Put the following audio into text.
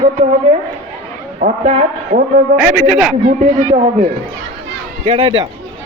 করতে হবে, অর্থাৎ অন্য ফুটিয়ে দিতে হবে। কেডা এটা?